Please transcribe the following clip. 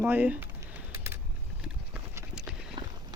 Немає.